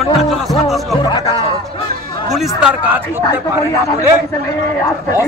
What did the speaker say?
ঘন্টার জন্য 27 লক্ষ টাকা খরচ। পুলিশ তার কাজ করতে পারে না বলে।